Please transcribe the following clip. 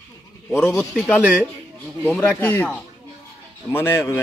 পরবর্তীকালে তোমরা কি মানে